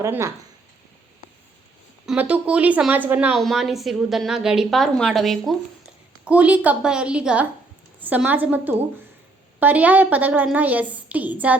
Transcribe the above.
ಅವರನ್ನು ಮತ್ತು ಕೂಲಿ ಸಮಾಜವನ್ನು ಅವಮಾನಿಸಿರುವುದನ್ನು ಗಡಿಪಾರು ಮಾಡಬೇಕು. ಕೂಲಿ ಕಬ್ಬಲಿಗ ಸಮಾಜ ಮತ್ತು ಪರ್ಯಾಯ ಪದಗಳನ್ನು ಎಸ್ಟಿ.